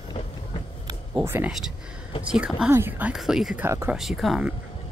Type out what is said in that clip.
All finished. So you can't, oh, I thought you could cut across, you can't.